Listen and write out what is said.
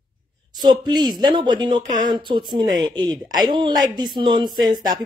So pliz, lɛ nɔbɔdi nɔ kam tot mi na in ed. I don't like this nonsense that people